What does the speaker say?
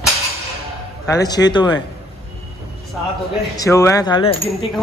6:30 तो हुए, 7 हो गए, 6 हुए हैं साढ़े। गिनती।